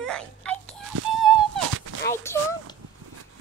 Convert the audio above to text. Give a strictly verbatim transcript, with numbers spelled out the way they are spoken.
I, I can't do it. I can't.